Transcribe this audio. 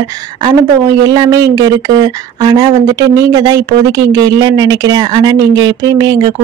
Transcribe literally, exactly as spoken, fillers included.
அனுபவம் எல்லாமே இங்க இருக்கு. ஆனா வந்துட்டு நீங்க தான் இப்போதைக்கு இங்க இல்லைன்னு நினைக்கிறேன். ஆனா நீங்க எப்பயுமே எங்க